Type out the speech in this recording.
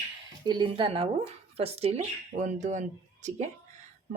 ಇಲ್ಲಿಂದ ನಾವು ಫಸ್ಟ್ ಇಲ್ಲಿ ಒಂದು ಅಂಚಿಗೆ.